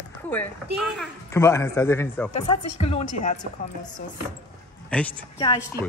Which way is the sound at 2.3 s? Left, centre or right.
Left.